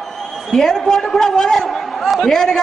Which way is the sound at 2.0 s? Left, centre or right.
Centre.